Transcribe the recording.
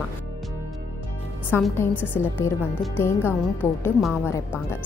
Sometimes சில பேர் வந்து தேங்காவும் போட்டு மாவு அரைப்பாங்க.